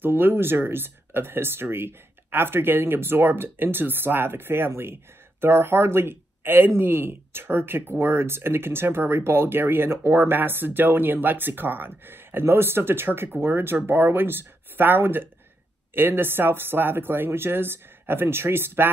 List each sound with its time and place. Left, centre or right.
0.0 s speech: right